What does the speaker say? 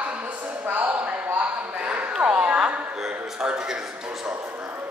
And listened well when I walked him back. Aw. Good. It was hard to get his nose off the ground.